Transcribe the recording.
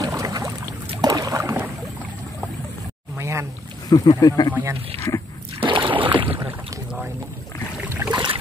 Lumayan. Lumayan. Berapa kilo ini?